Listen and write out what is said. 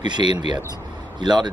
Geschehen wird. Ich lade